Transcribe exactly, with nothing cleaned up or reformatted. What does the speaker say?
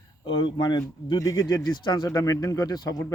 ও মানে দুদিকে যে ডিস্টেন্স ওটা মেনটেন করে ছ ফুট।